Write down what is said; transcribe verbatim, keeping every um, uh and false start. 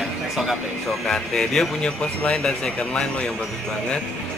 Sokate. Sokate. Dia punya first line dan second line loh yang bagus banget.